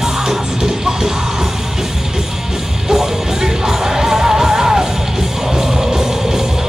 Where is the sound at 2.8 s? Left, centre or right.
Centre.